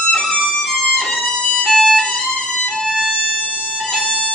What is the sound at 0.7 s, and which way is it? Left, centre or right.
Music, centre.